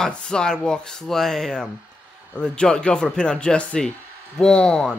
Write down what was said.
Sidewalk slam. And then go for the pin on Jesse. 1.